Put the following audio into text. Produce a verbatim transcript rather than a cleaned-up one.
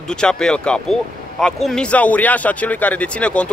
Ducea pe el capul. Acum miza uriașă a celui care deține controlul.